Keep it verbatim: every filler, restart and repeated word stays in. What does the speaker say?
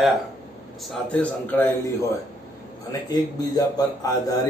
સાથે સંકળાયેલી હોય અને એકબીજા પર આધારિત.